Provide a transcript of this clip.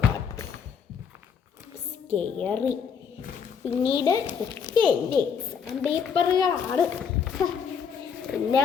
Scary. പിന്നീട് ഒക്കെ എന്റെ എക്സാം പേപ്പറുകളാണ്. എന്നാ.